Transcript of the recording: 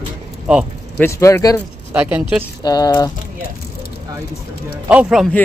Oh, which burger I can choose? Oh, from here.